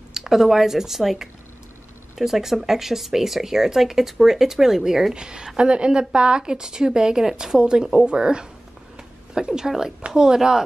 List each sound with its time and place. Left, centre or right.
0.1 s a woman's voice: centre